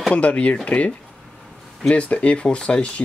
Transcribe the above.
Open the rear tray, place the A4 size sheet.